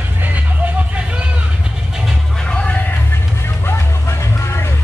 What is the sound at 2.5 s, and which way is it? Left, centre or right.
Music, left.